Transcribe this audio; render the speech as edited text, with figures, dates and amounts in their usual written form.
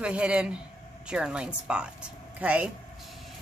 A hidden journaling spot, okay?